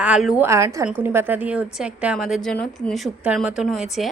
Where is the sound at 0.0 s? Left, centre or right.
Centre.